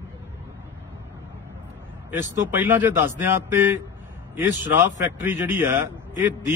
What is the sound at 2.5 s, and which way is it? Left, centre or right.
A man's voice, centre.